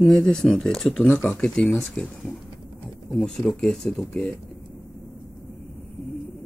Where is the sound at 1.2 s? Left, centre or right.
Centre.